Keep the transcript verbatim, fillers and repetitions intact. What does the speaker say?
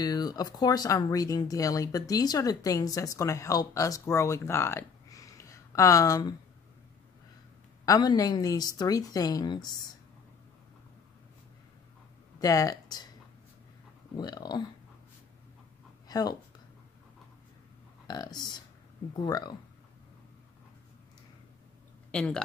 Of course, I'm reading daily, but these are the things that's gonna help us grow in God. Um, I'm gonna name these three things that will help us grow in God.